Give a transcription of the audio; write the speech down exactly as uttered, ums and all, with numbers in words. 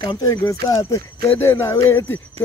Campaign go start. Today na wetin.